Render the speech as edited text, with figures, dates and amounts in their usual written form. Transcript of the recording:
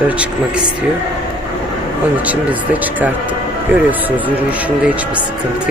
Çıkmak istiyor. Onun için biz de çıkarttık. Görüyorsunuz, yürüyüşünde hiçbir sıkıntı.